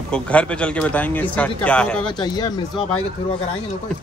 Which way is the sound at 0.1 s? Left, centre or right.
Centre.